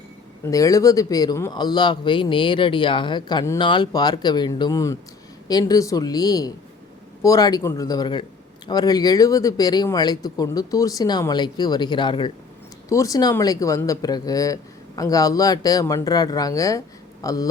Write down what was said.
அந்த 70 பேரும் அல்லாஹ்வை நேரடியாக கண்ணால் பார்க்க வேண்டும் என்று சொல்லி போராடி கொண்டிருந்தவர்கள். அவர்கள் 70 பேரையும் அழைத்து கொண்டு தூர்சினா மலைக்கு வருகிறார்கள். தூர்சினா மலைக்கு வந்த பிறகு அங்கே அல்லாட்ட மன்றாடுறாங்க.